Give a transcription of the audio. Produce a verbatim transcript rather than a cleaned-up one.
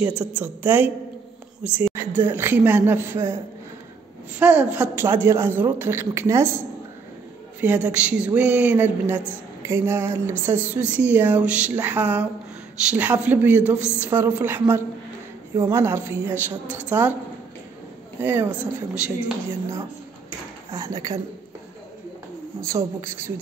تتغداي. وسي واحد الخيمة هنا في في هاد الطلعة ديال ازرو طريق مكناس، فيها داكشي زوين البنات، كاينه اللبسه السوسيه والشلحه، الشلحه في الأبيض وفي الصفر وفي الأحمر. ايوا ما نعرف هي اش غتختار. ايوا صافي المشاهدين ديالنا، إحنا كان نصوبوا كسكسو.